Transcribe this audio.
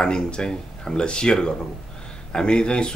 Planning चाहिँ हामीलाई share गर्नुभयो। हामी चाहिँ।